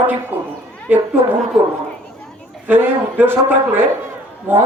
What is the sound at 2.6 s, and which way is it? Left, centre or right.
Speech, right.